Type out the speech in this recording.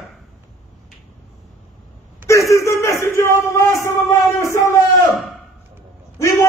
This is the messenger of Allah sallallahu alaihi wasallam. We want